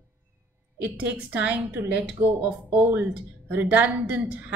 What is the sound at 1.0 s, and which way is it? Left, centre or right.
A woman's voice, right.